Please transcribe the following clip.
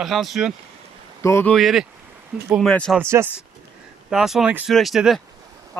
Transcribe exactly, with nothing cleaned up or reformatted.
Akan suyun doğduğu yeri bulmaya çalışacağız. Daha sonraki süreçte de